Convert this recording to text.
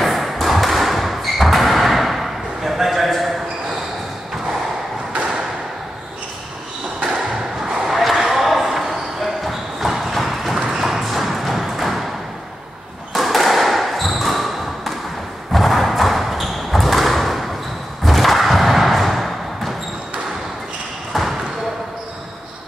Yeah, play James.